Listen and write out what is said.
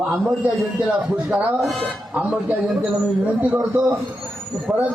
अंबडच्या जनतेला खुश करावं. अंबडच्या जनतेला मी विनंती करतो की परत.